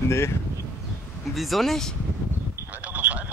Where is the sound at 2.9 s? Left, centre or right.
Right.